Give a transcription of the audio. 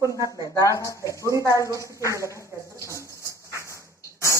पण घातलाय, डाळ घातलाय, थोडी डाळ रोस्ट केलेलं घातल्यात बरं का.